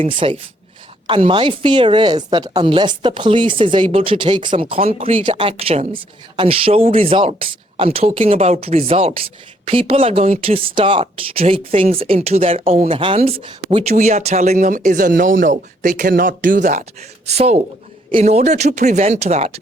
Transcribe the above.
Safe. And my fear is that unless the police is able to take some concrete actions and show results, I'm talking about results, people are going to start to take things into their own hands, which we are telling them is a no-no. They cannot do that. So, in order to prevent that,